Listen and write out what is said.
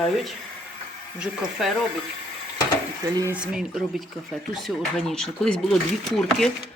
Вже кафе робить. Італієць мій робить кафе. Тут все органічне. Колись було дві курки.